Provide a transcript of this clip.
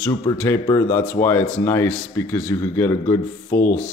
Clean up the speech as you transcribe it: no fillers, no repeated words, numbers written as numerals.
SuperTaper, that's why it's nice, because you could get a good full